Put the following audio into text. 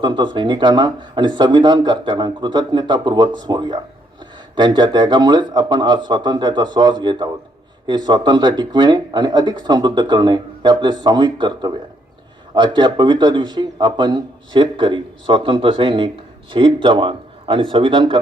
स्वातंत्र्य सैनिकांना आणि संविधानकर्त्यांना कृतज्ञतापूर्वक स्मरूया. त्यांच्या त्यागामुळेच आपण आज स्वातंत्र्याचा श्वास घेत आहोत. हे स्वातंत्र्य टिकविणे आणि अधिक समृद्ध करणे हे आपले सामूहिक कर्तव्य आहे. आजच्या पवित्र दिवशी आपण शेतकरी, स्वातंत्र्य सैनिक, शहीद जवान आणि संविधान.